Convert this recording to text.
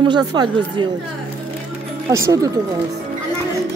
Можно свадьбу сделать. А что тут у вас?